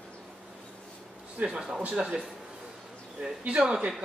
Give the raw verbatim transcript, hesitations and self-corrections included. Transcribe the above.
失礼しました。押し出しです。えー、以上の結果。